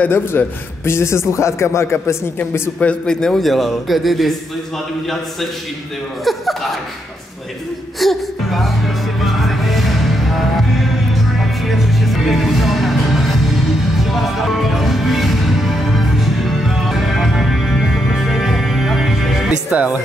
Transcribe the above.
Dobře, protože se sluchátkama a kapesníkem bys úplně split neudělal. Split zvládnu udělat se vším, ty vole. Tak, a split. Freestyle.